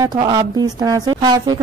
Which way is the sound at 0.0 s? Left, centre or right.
Centre.